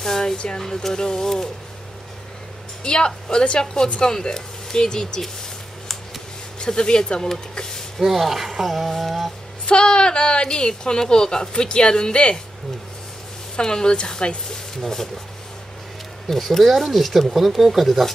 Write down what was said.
チャージドロー。いや、私はこう使うんだよ。ゲージ1。再びやつは戻ってくる。うわ。さらにこの方が武器あるんで、3枚戻っちゃ破壊する。なるほど。でもそれやるにしてもこの効果で出し